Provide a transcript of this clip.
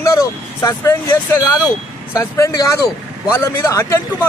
ఉన్నారు. సస్పెండ్ చేస్తే కాదు, సస్పెండ్ కాదు, వాళ్ళ మీద అటెంప్ట్.